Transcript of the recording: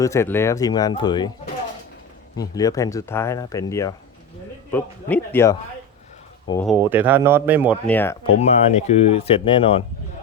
คือเสร็จแล้วทีมงานเผย นี่เหลือแผ่นสุดท้ายนะแผ่นเดียว ปุ๊บนิดเดียว โอ้โห แต่ถ้าน็อตไม่หมดเนี่ย ผมมาเนี่ยคือเสร็จแน่นอน